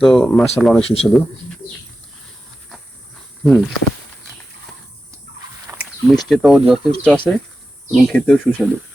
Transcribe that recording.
তো মাশাআল্লাহ অনেক সুস্বাদু। মিষ্টি তো যথেষ্ট আছে এবং খেতেও সুস্বাদু।